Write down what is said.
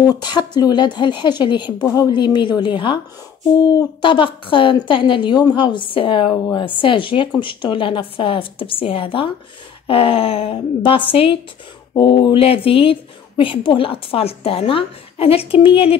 وتحط لولادها الحاجة اللي يحبوها واللي يميلوا ليها. والطبق نتاعنا اليوم هاو ساجي، كم شفتوه لهنا في التبسي هذا، بسيط ولذيذ ويحبوه الأطفال تاعنا. أنا الكمية اللي.